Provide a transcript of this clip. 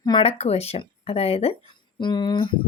മടക്ക് വശം, അതായത്